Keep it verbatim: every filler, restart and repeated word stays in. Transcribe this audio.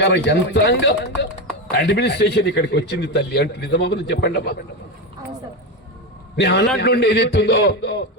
యంత్రాంగం, అడ్మినిస్ట్రేషన్ ఇక్కడికి వచ్చింది తల్లి అంటే నిజమా చెప్పండి అమ్మా. నేను ఆనాటి నుండి ఏదైతుందో.